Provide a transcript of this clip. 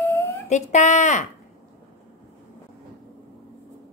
できた。